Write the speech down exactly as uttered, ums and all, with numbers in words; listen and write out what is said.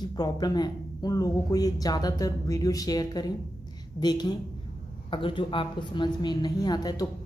की प्रॉब्लम है उन लोगों को ये ज़्यादातर वीडियो शेयर करें, देखें। अगर जो आपको समझ में नहीं आता है तो।